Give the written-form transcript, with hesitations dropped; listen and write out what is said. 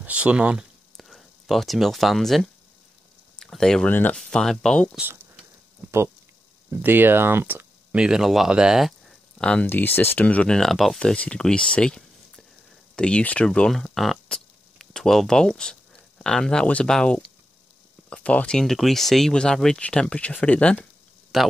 Sunon 40mm fans in. They are running at 5 volts, but they aren't moving a lot of air, and the system's running at about 30 degrees C. They used to run at 12 volts, and that was about 14 degrees C was average temperature for it then. That